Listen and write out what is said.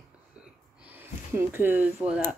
Donc voilà.